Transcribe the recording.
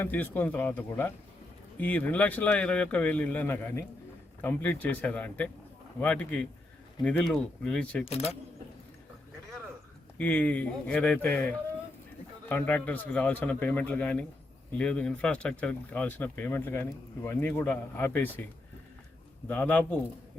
తీసుకున్న తర్వాత కూడా ఈ 2,21,000 ఇళ్ళైనా కానీ కంప్లీట్ చేశారా అంటే వాటికి నిధులు రిలీజ్ చేయకుండా ఈ ఏదైతే కాంట్రాక్టర్స్కి రావాల్సిన పేమెంట్లు కానీ, లేదు ఇన్ఫ్రాస్ట్రక్చర్కి కావాల్సిన పేమెంట్లు కానీ ఇవన్నీ కూడా ఆపేసి దాదాపు.